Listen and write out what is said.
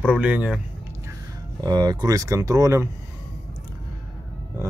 Управление круиз-контролем.